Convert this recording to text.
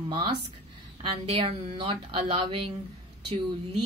Mask, and they are not allowing to leave.